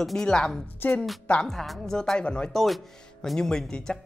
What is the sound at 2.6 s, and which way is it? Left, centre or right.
A man's voice, centre.